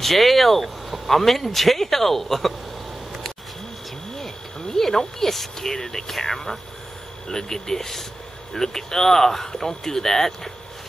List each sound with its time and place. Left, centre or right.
0.0 s speech: centre
4.2 s speech: centre